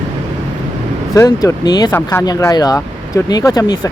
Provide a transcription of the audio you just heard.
ซึ่งจุดนี้สำคัญอย่างไรเหรอ จุดนี้ก็จะมีส